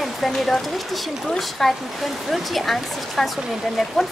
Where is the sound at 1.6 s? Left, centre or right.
Centre.